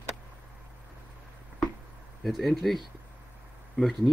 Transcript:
Letztendlich möchte